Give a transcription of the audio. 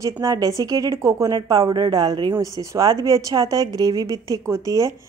जितना desiccated coconut powder डाल रही हूँ, इससे स्वाद भी अच्छा आता है, ग्रेवी भी थिक होती है।